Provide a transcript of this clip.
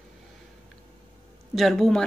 جربوه ما.